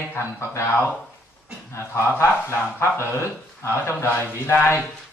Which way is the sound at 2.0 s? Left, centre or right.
Left.